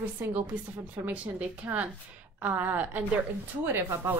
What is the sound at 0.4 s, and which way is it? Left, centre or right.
A woman's voice, right.